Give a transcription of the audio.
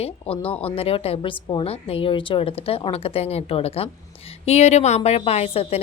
1-ഓ 1.5 table spoon നെയ്യ് ഒഴിച്ചു കൊടുത്തിട്ട് ഉണക്കത്തേങ്ങ ഇട്ട് കൊടുക്കാം. ഈ ഒരു മാമ്പഴ പായസത്തിന്.